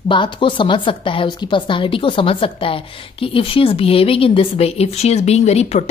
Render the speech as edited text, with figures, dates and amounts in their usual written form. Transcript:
बात को समझ सकता है, उसकी पर्सनालिटी को समझ सकता है कि if she is behaving in this way, if she is being very